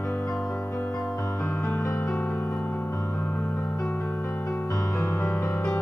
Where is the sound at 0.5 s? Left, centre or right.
Left.